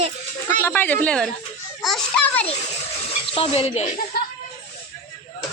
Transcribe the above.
कुठला पाहिजे flavour? Strawberry. Strawberry द्या एक.